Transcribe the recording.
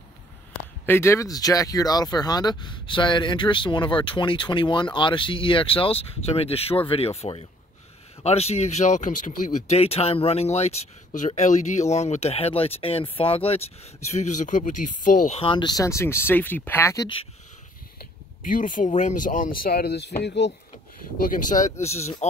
Hey David, this is Jack here at AutoFair Honda. So I had interest in one of our 2021 Odyssey EXLs, so I made this short video for you. Odyssey EXL comes complete with daytime running lights. Those are LED along with the headlights and fog lights. This vehicle is equipped with the full Honda Sensing safety package. Beautiful rims on the side of this vehicle. Look inside, this is an